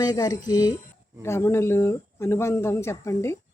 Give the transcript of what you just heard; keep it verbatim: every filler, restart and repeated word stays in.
గారికి రమణులు అనుబంధం చెప్పండి.